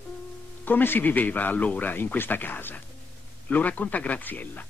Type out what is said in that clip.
Come si viveva allora in questa casa? Lo racconta Graziella.